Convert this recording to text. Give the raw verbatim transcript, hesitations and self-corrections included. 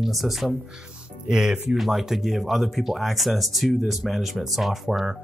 The system. If you'd like to give other people access to this management software,